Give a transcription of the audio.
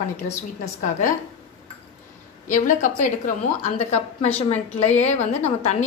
பண்ணிக்கிறேன் ஸ்வீட்னஸ்க்காக. எவ்வளோ கப் எடுக்கிறோமோ அந்த கப் மெஷர்மெண்ட்லேயே வந்து நம்ம தண்ணி.